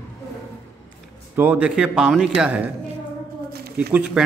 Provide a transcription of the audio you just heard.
तो देखिए पावनी क्या है कि कुछ।